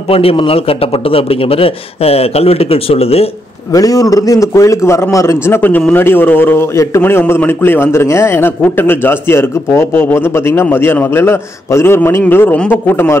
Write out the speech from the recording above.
பாண்டிய மன்னனால் கட்டப்பட்டது அப்படிங்கிற மாதிரி கல்வெட்டுக்கள் சொல்லுது. வெளியூர்லேருந்து இந்த கோயிலுக்கு வர மாதிரி இருந்துச்சுன்னா கொஞ்சம் முன்னாடி ஒரு 8 மணி 9 மணிக்குள்ளேயே வந்துருங்க. ஏன்னா கூட்டங்கள் ஜாஸ்தியாக இருக்குது. போக போக வந்து பார்த்திங்கன்னா மதியானம் மக்கள் 11 மணிங்கும்போது ரொம்ப கூட்டமாக.